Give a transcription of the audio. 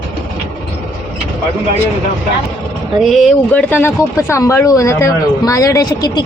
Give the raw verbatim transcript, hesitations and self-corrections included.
पाठून गाडी येते, थांब, थांब. अरे, हे उघडताना खूप सांभाळून आता. सांभाळून. माझ्याकडे असे किती.